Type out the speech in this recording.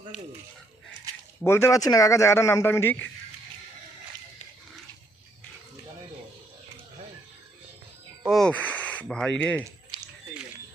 বলতে পারছি না কাকা জায়গাটার নামটা আমি ঠিক। ও ভাই রে।